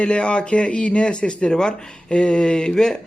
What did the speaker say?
L, A, K, I, N sesleri var. Ve